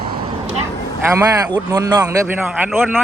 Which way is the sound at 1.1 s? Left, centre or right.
Centre.